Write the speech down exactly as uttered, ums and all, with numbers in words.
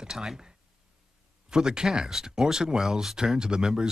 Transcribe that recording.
The time. For the cast, Orson Welles turned to the members.